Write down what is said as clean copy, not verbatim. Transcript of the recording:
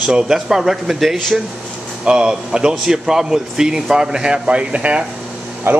So that's my recommendation. I don't see a problem with it feeding 5.5 by 8.5. I don't.